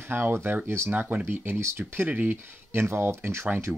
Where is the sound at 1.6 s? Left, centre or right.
Right.